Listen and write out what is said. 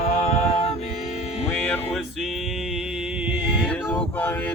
Амінь. Мир усім. І духові.